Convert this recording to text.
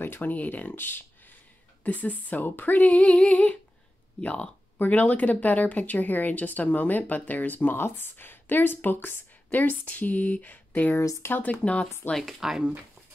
By 28 inch. This is so pretty, y'all. We're gonna look at a better picture here in just a moment, but there's moths, there's books, there's tea, there's Celtic knots. Like, I'm